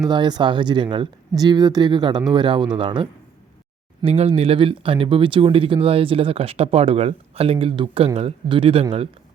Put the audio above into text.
സാഹചര്യങ്ങൾ ജീവിതത്തിലേക്ക് കടന്നു വരാവുന്നതാണ്. നിങ്ങൾ നിലവിൽ അനുഭവിച്ചു കൊണ്ടിരിക്കുന്നതായ ചില കഷ്ടപ്പാടുകൾ അല്ലെങ്കിൽ ദുഃഖങ്ങൾ, ദുരിതങ്ങൾ.